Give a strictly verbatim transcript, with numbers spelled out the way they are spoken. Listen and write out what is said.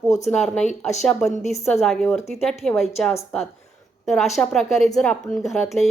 पोचणार नाही अशा बंदिस्त जागेवरती त्या ठेवायच्या असतात. तर अशा प्रकारे जर आपण घरातल्या.